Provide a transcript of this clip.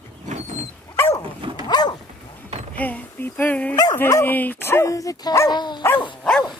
Happy birthday to the cow.